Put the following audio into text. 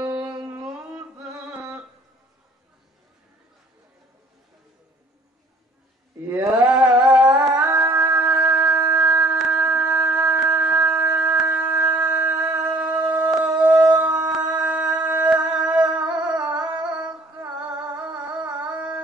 الهدى. يا.